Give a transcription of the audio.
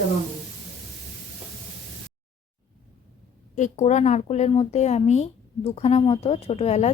এই কোড়া নারকোলের মধ্যে আমি দুখানা মতো ছোটো এলাচ।